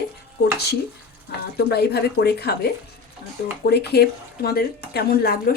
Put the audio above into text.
করছি, তোমরা এইভাবে করে খাবে। তো করে খেয়ে তোমাদের কেমন লাগলো।